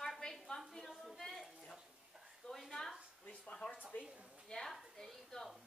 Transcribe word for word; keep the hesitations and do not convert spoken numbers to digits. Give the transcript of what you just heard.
Heart rate bumping a little bit? Yep. Going up? At least my heart's beating. Yeah, there you go.